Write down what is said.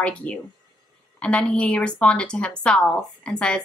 Argue. And then he responded to himself and says,